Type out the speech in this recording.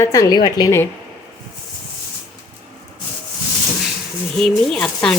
चांगली वाटली नाही. हे मी आत्ता.